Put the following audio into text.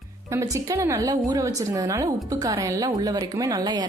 நம்ம சிக்கனை நல்லா ஊற வச்சிருந்ததுனால உப்பு காரம் எல்லாம் உள்ள வரைக்குமே நல்லா.